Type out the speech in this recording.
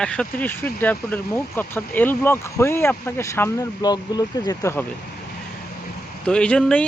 130 fit ড্যাপ রোডের মুখ, অর্থাৎ এল ব্লক হয়েই আপনাকে সামনের ব্লকগুলোতে যেতে হবে। তো এই জন্যই।